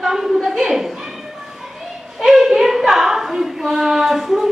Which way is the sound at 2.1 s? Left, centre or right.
Centre.